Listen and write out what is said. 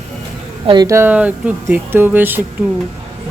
আর এটা একটু দেখতেও বেশ একটু।